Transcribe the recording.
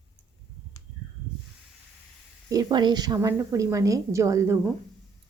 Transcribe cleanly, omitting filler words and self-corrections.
এরপরে সামান্য পরিমাণে জল দেবো।